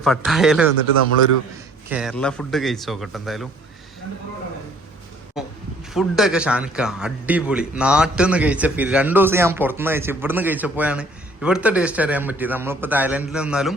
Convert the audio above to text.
പട്ടായയിൽ വന്നിട്ട് നമ്മളൊരു കേരള ഫുഡ് കഴിച്ചു നോക്കട്ടെ. എന്തായാലും ഫുഡൊക്കെ ഷാനിക്ക അടിപൊളി. നാട്ടിൽ നിന്ന് കഴിച്ച ഫീൽ. 2 ദിവസം ഞാൻ പുറത്തുനിന്ന് കഴിച്ചു, ഇവിടുന്ന് കഴിച്ചപ്പോഴാണ് ഇവിടുത്തെ ടേസ്റ്റ് അറിയാൻ പറ്റിയത്. നമ്മളിപ്പോൾ തായ്ലാൻഡിൽ നിന്നാലും.